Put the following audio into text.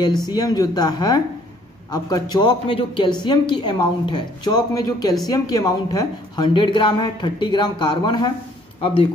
Calcium जो होता है आपका चौक में जो कैल्शियम की अमाउंट है, चौक में जो कैल्शियम की अमाउंट है 100 ग्राम है, 30 ग्राम कार्बन है। अब देखो।